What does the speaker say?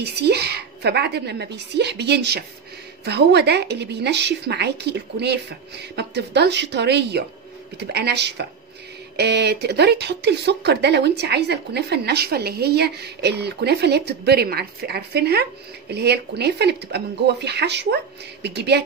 بيسيح، فبعد لما بيسيح بينشف، فهو ده اللي بينشف معاكي الكنافه، ما بتفضلش طرية، بتبقى ناشفة. تقدري تحطي السكر ده لو انت عايزه الكنافه الناشفه، اللي هي الكنافه اللي هي بتتبرم، عارفينها، اللي هي الكنافه اللي بتبقى من جوه في حشوه، بتجيبيها.